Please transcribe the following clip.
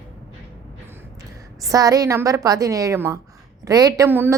Sorry number 17மா. Rate 300.